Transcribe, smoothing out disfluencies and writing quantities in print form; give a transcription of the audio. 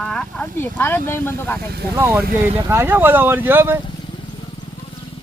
આ દેખાડે જ નહીં મને તો કાકા. કેટલા વર્જે એટલે ખાય છે બધા વર્જે હો ભાઈ.